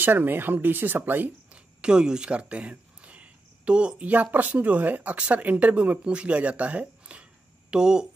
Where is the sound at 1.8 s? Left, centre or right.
Centre.